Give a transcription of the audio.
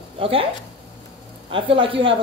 Okay? I feel like you have a